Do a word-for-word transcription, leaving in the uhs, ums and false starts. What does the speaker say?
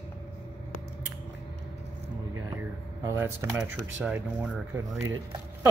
What we got here? Oh, that's the metric side. No wonder I couldn't read it.